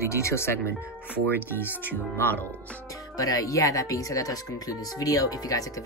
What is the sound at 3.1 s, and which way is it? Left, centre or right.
Speech, left.